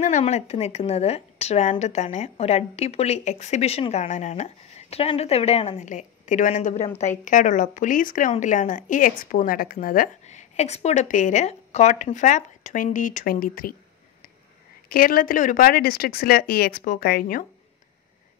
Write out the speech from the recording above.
ഇന്ന് നമ്മൾ എത്തി നിൽക്കുന്നത് ട്രിവാൻഡ്രത്താണ്. ഒരു അടിപൊളി എക്സിബിഷൻ കാണാനാണ്. ട്രിവാൻഡ്രത്ത് എവിടെയാണെന്നല്ലേ? തിരുവനന്തപുരം തൈക്കാടുള്ള പോലീസ് ഗ്രൗണ്ടിലാണ് ഈ എക്സ്പോ നടക്കുന്നത്. എക്സ്പോയുടെ പേര് കോട്ടൺ ഫാബ് 2023. കേരളത്തിലെ ഒരുപാട് ഡിസ്ട്രിക്ട്സിൽ ഈ എക്സ്പോ കഴിഞ്ഞു.